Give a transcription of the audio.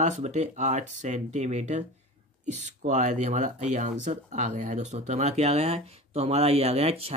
50/8 centimetre square, ये हमारा ये आंसर आ गया है दोस्तों। तो हमारा क्या आ गया है, तो हमारा ये आ गया है।